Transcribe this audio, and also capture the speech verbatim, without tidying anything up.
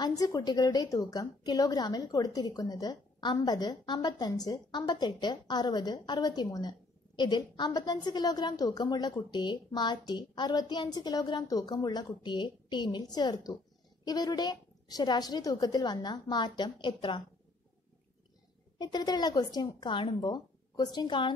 അഞ്ച് കുട്ടികളുടെ തൂക്കം കിലോഗ്രാമിൽ കൊടുത്തിരിക്കുന്നത് അമ്പത്, അമ്പത്തഞ്ച്, അമ്പത്തെട്ട്, അറുപത്, അറുപത്തിമൂന്ന്. ഇതിൽ അമ്പത്തഞ്ച് കിലോഗ്രാം തൂക്കമുള്ള കുട്ടിയെ മാറ്റി അറുപത്തിയഞ്ച് കിലോഗ്രാം തൂക്കമുള്ള കുട്ടിയെ ടീമിൽ ചേർത്തു. ഇവരുടെ ശരാശരി തൂക്കത്തിൽ വന്ന മാറ്റം എത്ര? ഇത്തരത്തിലുള്ള ക്വസ്റ്റ്യൻ കാണുമ്പോൾ ക്വസ്റ്റ്യൻ കാണുന്ന.